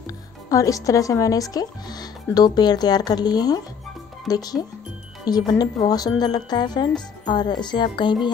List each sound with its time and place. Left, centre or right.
0.0 s speech: centre